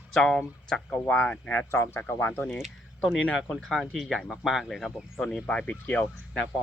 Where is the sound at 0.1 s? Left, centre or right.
Centre.